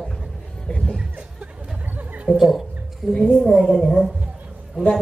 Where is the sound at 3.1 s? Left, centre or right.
Centre.